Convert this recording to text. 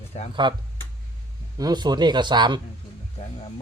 สาม ครับ สูตรนี่ก็สาม สูตรสาม